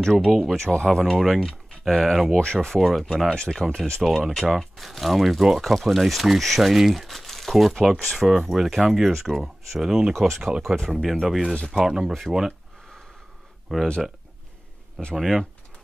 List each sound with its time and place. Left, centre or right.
0.0 s speech: centre
0.3 s speech: centre
0.6 s speech: centre
2.8 s speech: centre
3.3 s speech: centre
4.0 s speech: centre
10.1 s speech: centre
13.7 s speech: centre
15.1 s speech: centre